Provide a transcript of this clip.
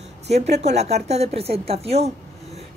Siempre con la carta de presentación.